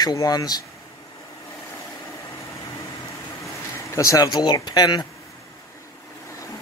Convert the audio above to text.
Ones. Does have the little pen.